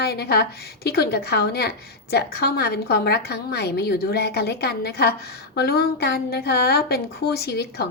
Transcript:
นะคะที่คุณกับเขาเนี่ยจะเข้ามาเป็นความรักครั้งใหม่มาอยู่ดูแลกันและกันนะคะ มาร่วมกันนะคะเป็นคู่ชีวิตของ